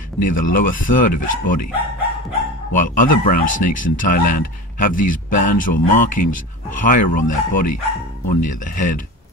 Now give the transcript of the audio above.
near the lower third of its body, while other brown snakes in Thailand have these bands or markings higher on their body or near the head.